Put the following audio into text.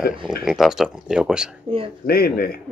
Taustajoukoissa. Niin.